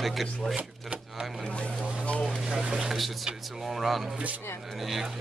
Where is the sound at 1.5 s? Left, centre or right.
Left.